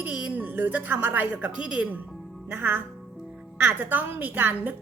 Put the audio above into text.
ดินหรือจะทำอะไรเกี่ยวกับที่ดินนะคะ อาจจะต้องมีการนึก